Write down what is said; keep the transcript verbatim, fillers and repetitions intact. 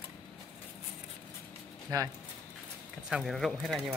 Rồi, cắt xong thì nó rụng hết ra như vậy.